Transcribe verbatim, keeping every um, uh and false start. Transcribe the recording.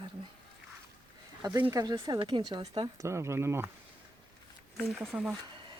Гарний. А динька вже все закінчилась, так? Та вже нема. Динька сама.